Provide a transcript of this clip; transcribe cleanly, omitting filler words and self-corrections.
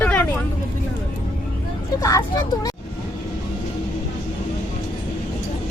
কাজটা তুলে।